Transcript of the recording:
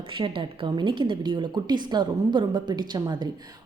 Akshay.com. இன்றைக்கி இந்த வீடியோவில் குட்டீஸ்க்கெலாம் ரொம்ப ரொம்ப பிடிச்ச மாதிரி.